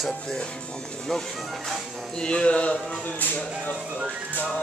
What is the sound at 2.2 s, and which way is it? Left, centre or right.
Speech, centre.